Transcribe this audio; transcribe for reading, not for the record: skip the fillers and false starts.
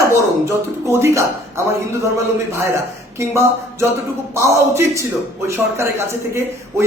বরং যতটুকু অধিকার আমার হিন্দু ধর্মাবলম্বী ভাইরা কিংবা যতটুকু পাওয়া উচিত ছিল ওই সরকারের কাছে থেকে, ওই